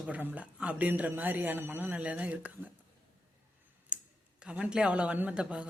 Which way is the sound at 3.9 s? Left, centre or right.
Centre.